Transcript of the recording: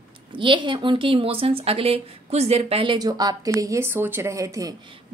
ये है उनके इमोशंस अगले कुछ देर पहले जो आपके लिए ये सोच रहे थे।